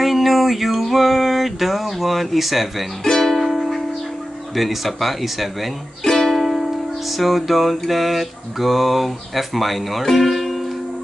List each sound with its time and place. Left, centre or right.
0.0 s a sound: centre
0.7 s speech: centre
3.0 s speech: centre
3.3 s music: centre
4.6 s mantra: centre
6.0 s music: centre
6.3 s music: centre
7.1 s mantra: centre